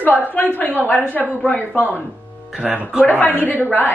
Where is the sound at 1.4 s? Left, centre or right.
Left.